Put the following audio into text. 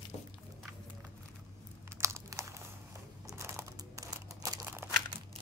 (no speech)